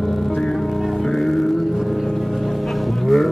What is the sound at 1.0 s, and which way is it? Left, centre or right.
Music, centre.